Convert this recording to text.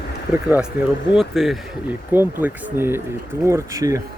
Прекрасні роботи, і комплексні, і творчі.